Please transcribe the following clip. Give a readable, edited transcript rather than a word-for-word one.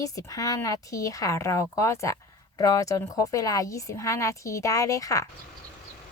25 นาทีค่ะ เราก็จะรอจนครบเวลา 25 นาทีได้เลยค่ะ